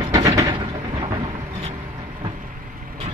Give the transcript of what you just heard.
(no speech)